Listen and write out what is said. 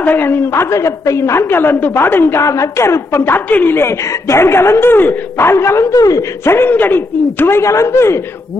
வாசகனின் வாசகத்தை நான் கலந்து பாடுங்கால் நற்கருப்பம் சாற்றினிலே தேன் கலந்து பால் கலந்து செழுங்கடித்தின் சுவை கலந்து.